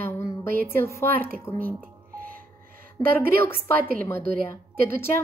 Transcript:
Un băiețel foarte cu minte. Dar greu cu spatele mă durea. Te duceam.